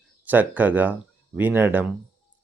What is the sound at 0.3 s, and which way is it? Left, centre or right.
Speech, centre.